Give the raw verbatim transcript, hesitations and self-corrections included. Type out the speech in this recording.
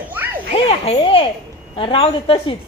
हे आहे, राहू दे तशीच.